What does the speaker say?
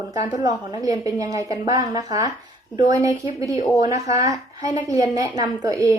ลการทดลองของนักเรียนเป็นยังไงกันบ้างนะคะ โดยในคลิปวิดีโอนะคะ ให้นักเรียนแนะนำตัวเอง